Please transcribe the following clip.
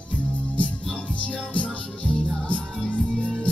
Но в чем наше счастье?